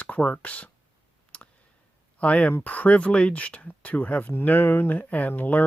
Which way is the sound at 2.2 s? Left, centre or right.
Left.